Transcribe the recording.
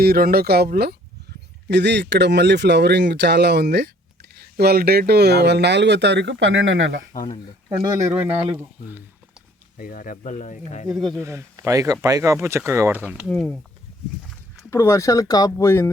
ఈ రెండో కాపులో ఇది ఇక్కడ మళ్ళీ ఫ్లవరింగ్ చాలా ఉంది. ఇవాళ డేటు ఇవాళ 4వ తారీఖు 12వ నెల. అవునండి. 2024. అయ్యో రెబ్బల్లో ఇదిగో చూడండి, పైకాపు చిక్కగా పడుతుంది. ఇప్పుడు వర్షాలకు కాపు పోయింది.